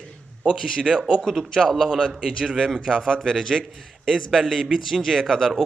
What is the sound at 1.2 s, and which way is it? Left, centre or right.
Speech, centre.